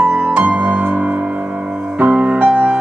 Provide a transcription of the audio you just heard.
(no speech)